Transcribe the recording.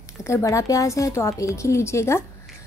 अगर बड़ा प्याज है तो आप एक ही लीजिएगा।